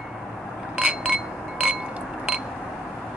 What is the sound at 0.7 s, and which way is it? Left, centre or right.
Clink, centre.